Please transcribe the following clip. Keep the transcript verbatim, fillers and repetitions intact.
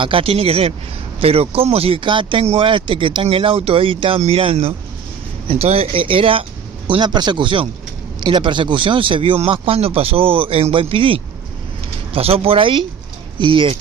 Acá tiene que ser. Pero ¿cómo si acá tengo a este que está en el auto ahí, está mirando? Entonces era una persecución. Y la persecución se vio más cuando pasó en Y P D. Pasó por ahí y